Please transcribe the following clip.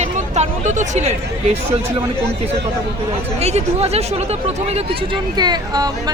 তার মধ্যেও তো ছিলেন। কেস চলছিল মানে কোন কেসের কথা বলতে চাইছেন? এই যে 2016-তে প্রথমে তো কিছু জনকে।